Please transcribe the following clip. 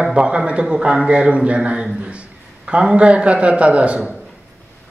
バカめとく考えるんじゃないんです。考え方正す。